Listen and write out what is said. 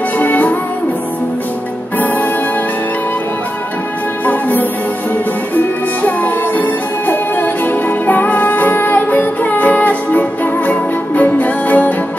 しまい。あの自転車ここにない昔みたいに乗。